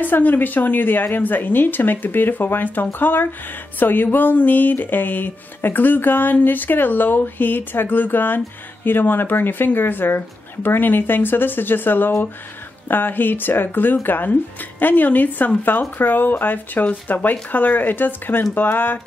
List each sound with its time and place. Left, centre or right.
0.0 s a woman's voice: left